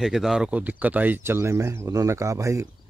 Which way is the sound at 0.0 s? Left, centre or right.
Centre.